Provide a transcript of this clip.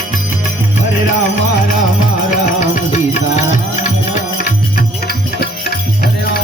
Hare Rama Rama Ram Sita Ram. Hare.